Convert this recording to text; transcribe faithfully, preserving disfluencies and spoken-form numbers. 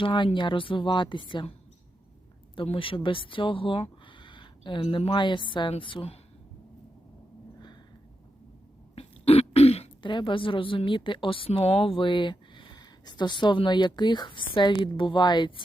Бажання розвиватися, тому що без цього немає сенсу. Треба зрозуміти основи, стосовно яких все відбувається.